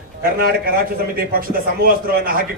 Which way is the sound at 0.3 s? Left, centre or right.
Right.